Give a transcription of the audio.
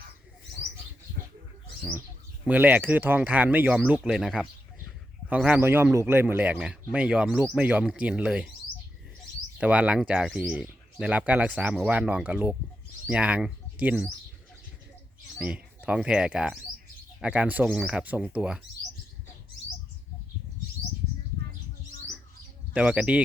มื้อแรกคือทองทานไม่ยอมลุกเลยนะครับ ทองทานไม่ยอมลุกเลยมื้อแรกเนี่ยไม่ยอมลุกไม่ยอมกินเลย แต่ว่าหลังจากที่ได้รับการรักษาเมื่อวานน้องก็ลุกย่างกิน นี่ทองแท้กะ อาการทรงนะครับทรงตัว แต่ว่าก็ดี